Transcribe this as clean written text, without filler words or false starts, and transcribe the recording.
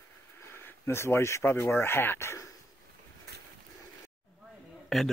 This is why you should probably wear a hat. End